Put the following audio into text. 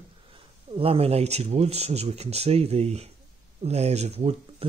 Laminated woods, as we can see, the layers of wood.